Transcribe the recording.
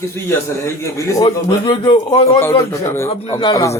কিছু আছে। ওই আপনি জানা।